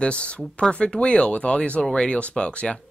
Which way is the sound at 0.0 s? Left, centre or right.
Left.